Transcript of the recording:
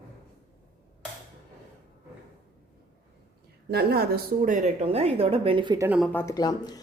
நல்லா அதை சூடேறட்டுங்க. இதோட பெனிஃபிட்டை நம்ம பார்த்துக்கலாம்.